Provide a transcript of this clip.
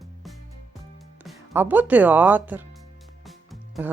Або театр.